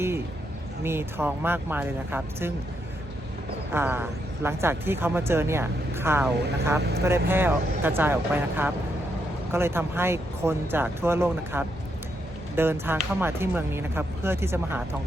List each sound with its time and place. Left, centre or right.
0.9 s speech: centre
3.8 s speech: centre